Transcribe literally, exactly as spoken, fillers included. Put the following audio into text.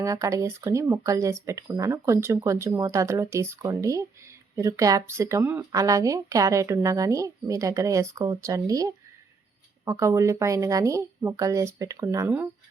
కడిగేసుకుని ముక్కలు చేసి పెట్టుకున్నాను. కొంచెం కొంచెం మోతాదులో తీసుకోండి. మీరు క్యాప్సికమ్ అలాగే క్యారెట్ ఉన్నా కానీ మీ దగ్గర వేసుకోవచ్చండి. ఒక ఉల్లిపాయను కానీ ముక్కలు చేసి పెట్టుకున్నాను.